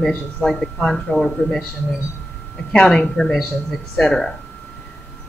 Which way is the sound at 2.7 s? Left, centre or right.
Centre.